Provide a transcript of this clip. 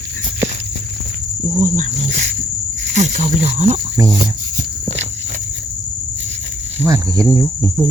โอ้ย งามเลยจ้ะ ฮอยเก่าพี่น้องเนาะ แม่นครับ ว่านก็เห็นอยู่นี่